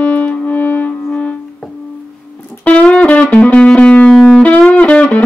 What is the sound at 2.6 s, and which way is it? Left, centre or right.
Music, left.